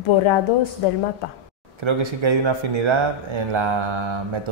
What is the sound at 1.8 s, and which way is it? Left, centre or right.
Speech, right.